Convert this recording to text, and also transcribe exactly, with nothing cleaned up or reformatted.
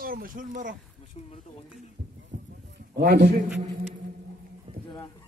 One, two, three.